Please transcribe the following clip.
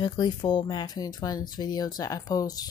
Typically for Matthew and Friends videos that I post.